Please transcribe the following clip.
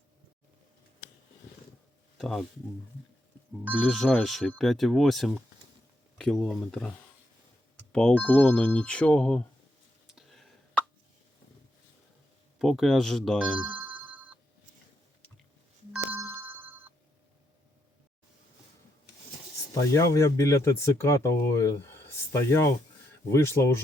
Так, ближайший 5,8 кілометра. По уклону нічого. Поки ожидаємо. Стояв я біля ТЦК, того стояв, вийшла вже.